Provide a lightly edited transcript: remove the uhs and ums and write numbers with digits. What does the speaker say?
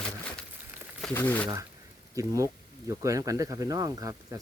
คลิปนี้ก็กินหมกหยวกกล้วยนำกันเด้อครับพี่น้องครับ